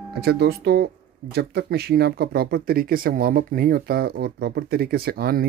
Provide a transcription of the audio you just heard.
अच्छा दोस्तों, जब तक मशीन आपका प्रॉपर तरीके से वार्म अप नहीं होता और प्रॉपर तरीके से ऑन नहीं।